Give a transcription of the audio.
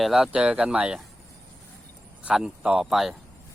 แล้วเจอกันใหม่ คันต่อไป